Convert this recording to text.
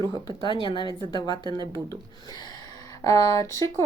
Друге питання я навіть задавати не буду. Чи